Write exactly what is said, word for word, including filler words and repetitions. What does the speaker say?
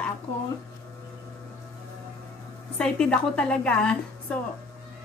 Ako. Excited ako talaga. So,